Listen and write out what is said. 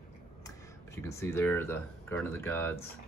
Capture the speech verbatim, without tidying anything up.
But you can see there the Garden of the Gods.